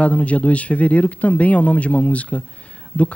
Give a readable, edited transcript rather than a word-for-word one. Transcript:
No dia 2 de fevereiro, que também é o nome de uma música do